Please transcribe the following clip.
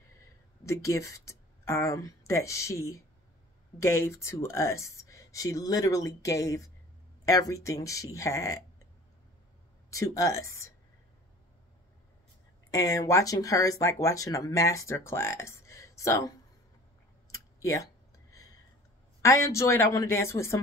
The gift that she gave to us. She literally gave everything she had to us. And watching her is like watching a master class. So, yeah. I enjoyed I Want to Dance with Somebody.